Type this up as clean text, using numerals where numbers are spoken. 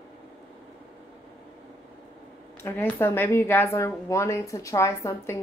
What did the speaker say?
Okay, so maybe you guys are wanting to try something